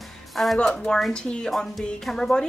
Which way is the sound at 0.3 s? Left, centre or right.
Centre.